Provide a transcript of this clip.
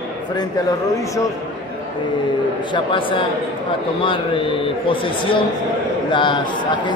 Frente a los rodillos, ya pasa a tomar posesión las agencias.